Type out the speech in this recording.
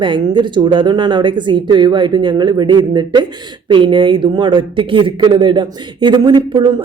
ഭയങ്കര ചൂട്. അതുകൊണ്ടാണ് അവിടേക്ക് സീറ്റ് ഒഴിവായിട്ട് ഞങ്ങൾ ഇവിടെ ഇരുന്നിട്ട് പിന്നെ ഇതും അവിടെ ഒറ്റയ്ക്ക് ഇരിക്കണത് കേട്ടോ. ഇതുമുനിപ്പോഴും.